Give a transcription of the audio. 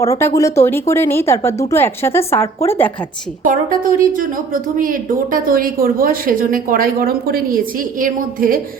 পরোটাগুলো তৈরি করে নিই, তারপর দুটো একসাথে সার্ভ করে দেখাচ্ছি। পরোটা তৈরির জন্য প্রথমে এই ডোটা তৈরি করব, আর সেজন্য কড়াই গরম করে নিয়েছি। এর মধ্যে